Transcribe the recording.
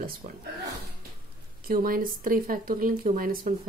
Plus 1. Q minus 3 ഫാക്ടോറിയലും Q minus 1.